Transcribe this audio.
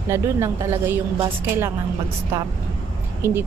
Na doon lang talaga yung bus kailangan mag-stop. Hindi.